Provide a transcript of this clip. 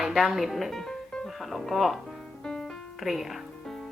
ดั้งนิดหนึ่งนะคะแล้วก็ เกลี่ย